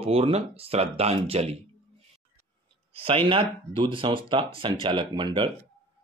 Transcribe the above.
पूर्ण श्रद्धांजली. साईनाथ दूध संस्था संचालक मंडळ.